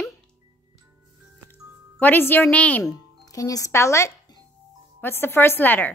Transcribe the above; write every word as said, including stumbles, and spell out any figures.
What is your name? Can you spell it? What's the first letter?